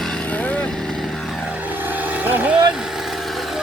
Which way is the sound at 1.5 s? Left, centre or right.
Right.